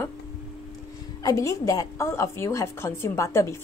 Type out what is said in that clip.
I believe that all of you have consumed butter before.